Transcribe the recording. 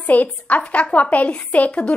Macetes a ficar com a pele seca durante